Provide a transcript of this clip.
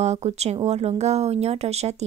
Kuv tseem ua hluas nkauj nyob rau sab tim.